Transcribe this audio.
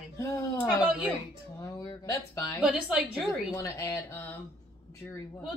Oh, how about you? Well, that's fine. But it's like jewelry. If you want to add jewelry, what? Well,